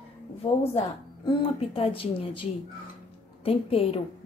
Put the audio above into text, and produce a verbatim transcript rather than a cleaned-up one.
Vou usar uma pitadinha de tempero.